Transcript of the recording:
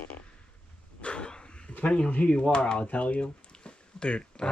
Depending on who you are, I'll tell you. Dude.